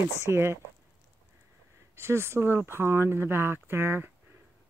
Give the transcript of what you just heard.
Can see it. It's just a little pond in the back there.